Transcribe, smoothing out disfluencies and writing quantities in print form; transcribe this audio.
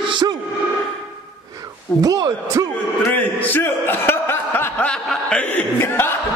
Shoot! 1, 2, 3, shoot!